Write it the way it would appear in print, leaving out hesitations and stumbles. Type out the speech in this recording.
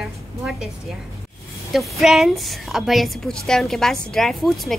बहुत टेस्टी है। तो फ्रेंड्स अब भैया से पूछते हैं उनके पास ड्राई फ्रूट्स में।